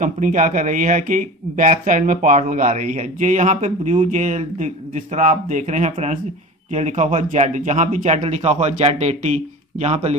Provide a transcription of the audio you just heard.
Company क्या कर रही है कि बैक साइड में पार्ट लगा रही है। ये यहाँ पे ब्लू, ये जिस तरह आप देख रहे हैं फ्रेंड्स, ये लिखा हुआ जेड, जहाँ भी जेड लिखा हुआ Z80, यहाँ पे।